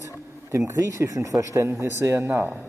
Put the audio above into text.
Dem griechischen Verständnis sehr nah.